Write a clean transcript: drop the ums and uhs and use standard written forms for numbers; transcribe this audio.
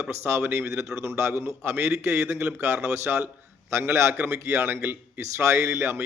പ്രസ്താവനയും ഇതിനെ തുടർന്നുണ്ടാകുന്നു. അമേരിക്ക ഏതെങ്കിലും കാരണവശാൽ തങ്ങളെ ആക്രമിക്കുകയാണെങ്കിൽ ഇസ്രായേലിലെ